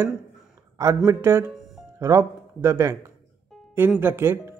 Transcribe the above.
Admitted rob the bank. In bracket.